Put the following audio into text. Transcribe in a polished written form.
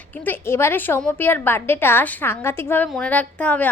কিন্তু এবারে সৌম্যপ্রিয়ার বার্থডেটা সাংঘাতিকভাবে মনে রাখতে হবে।